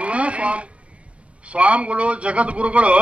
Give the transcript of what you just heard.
ಸ್ವಾಮಿಗಳು ಜಗದ್ಗುರುಗಳು.